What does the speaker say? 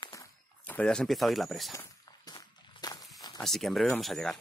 Pero ya se empieza a oír la presa. Así que en breve vamos a llegar.